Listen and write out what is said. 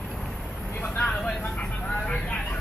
มีบัตรหน้าเลยเว้ย